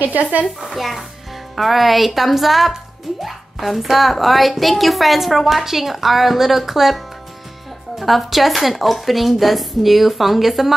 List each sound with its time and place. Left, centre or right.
0.2 s speech: right
0.7 s speech: centre
8.0 s speech: centre